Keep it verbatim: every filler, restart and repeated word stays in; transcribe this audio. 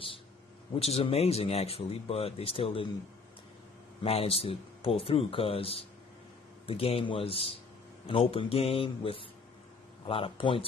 which is amazing actually, but they still didn't manage to pull through 'cause the game was an open game with a lot of points.